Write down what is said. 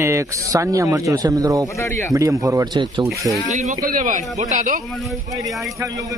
એક સાનિયા મરચું છે મિત્રો, મીડિયમ ફોરવર્ડ છે, 1401. મોકલજે ભાઈ, બોટાદ.